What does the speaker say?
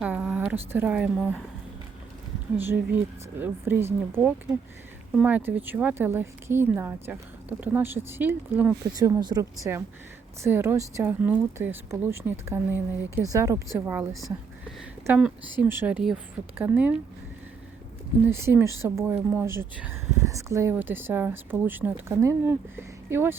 Розтираємо живіт в різні боки. Ви маєте відчувати легкий натяг. Тобто наша ціль, коли ми працюємо з рубцем, це розтягнути сполучні тканини, які зарубцювалися. Там 7 шарів тканин, не всі між собою можуть склеюватися сполучною тканиною. І ось.